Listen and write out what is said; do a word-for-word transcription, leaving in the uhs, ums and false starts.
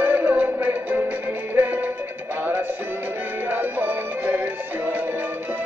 Pueblo me uniré para subir al monte Sión.